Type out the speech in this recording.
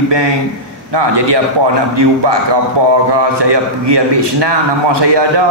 Bank. Nah, jadi apa nak beli ubat ke apa ke, saya pergi ambil senang, nama saya ada.